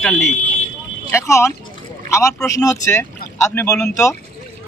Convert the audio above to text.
একটা লিগ। এখন আমার প্রশ্ন হচ্ছে, আপনি বলুন তো।